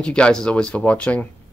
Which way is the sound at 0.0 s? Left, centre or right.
Centre.